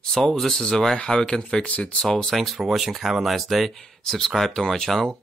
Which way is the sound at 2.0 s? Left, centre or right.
Centre.